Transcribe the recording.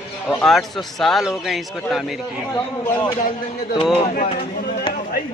और 800 साल हो गए इसको तामीर किए। तो।